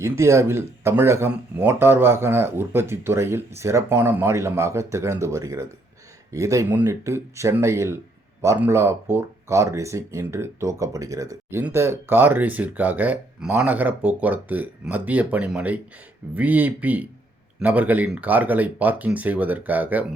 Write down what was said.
இந்தியாவில் தமிழகம் மோட்டார் வாகன உற்பத்தி துறையில் சிறப்பான மாநிலமாக திகழ்ந்து வருகிறது. இதை முன்னிட்டு சென்னையில் formula 4 car racing இன்று துவக்கப்படுகிறது. இந்த கார் ரேஸிற்காக மாநகர போக்குவரத்து மத்திய பணிமனை விஐபி நபர்களின் கார்களை பார்க்கிங் செய்வதற்காக.